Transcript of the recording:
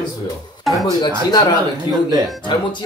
수요. 할머니가 진화를 하면 기운이 잘못.